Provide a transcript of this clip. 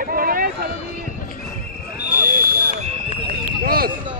Dos.